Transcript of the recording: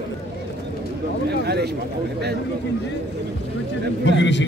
Bu güreşe.